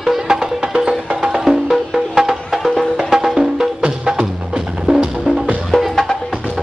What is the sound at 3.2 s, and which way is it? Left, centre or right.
Music, centre.